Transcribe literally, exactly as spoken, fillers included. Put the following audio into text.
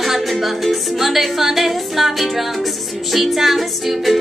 Hundred bucks. Monday fun day with sloppy drunks. Sushi time with stupid.